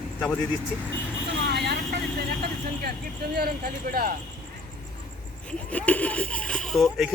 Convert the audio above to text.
চাপা দিয়ে দিচ্ছি। তো।